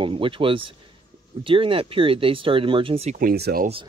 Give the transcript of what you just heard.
Which was, during that period, they started emergency queen cells.